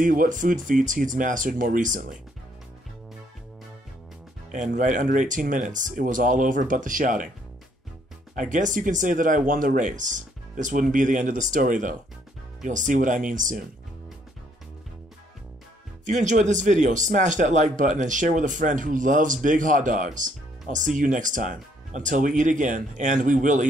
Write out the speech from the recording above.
What food feats he'd mastered more recently. And right under 18 minutes, it was all over but the shouting. I guess you can say that I won the race. This wouldn't be the end of the story though. You'll see what I mean soon. If you enjoyed this video, smash that like button and share with a friend who loves big hot dogs. I'll see you next time. Until we eat again, and we will eat.